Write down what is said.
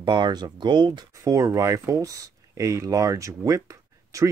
Bars of gold, 4 rifles, a large whip, 3